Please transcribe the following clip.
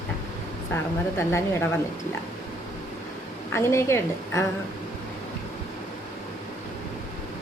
സാറന്മാരെ തല്ലാനും ഇട വന്നിട്ടില്ല. അങ്ങനെയൊക്കെയുണ്ട്.